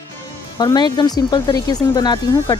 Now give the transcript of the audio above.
और मैं एकदम सिंपल तरीके से ही बनाती हूँ।